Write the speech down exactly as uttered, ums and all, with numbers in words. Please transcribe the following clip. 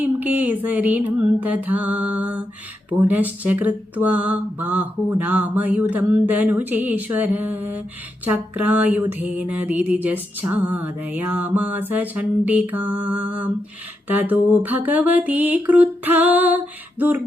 കേസരിണം തഥാ. പുനശ്ച കൃത്വാ ബാഹുനാമയുധം ധനുജേശ്വര ചക്രായുധേന ദിദിജശ്ഛാദയാമാസ ചണ്ഡികാം. തതോ ഭഗവതി ക്രുദ്ധാ.